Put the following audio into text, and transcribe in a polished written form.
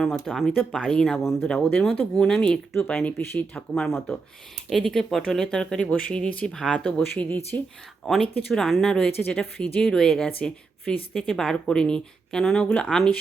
মতো। আমি তো পারি না বন্ধুরা, ওদের মতো গুণ আমি একটু পাইনি পিসি ঠাকুমার মতো। এদিকে পটলের তরকারি বসিয়ে দিয়েছি, ভাতও বসিয়ে দিয়েছি। অনেক কিছু রান্না রয়েছে যেটা ফ্রিজেই রয়ে গেছে, ফ্রিজ থেকে বার করিনি, কেননা ওগুলো আমিষ।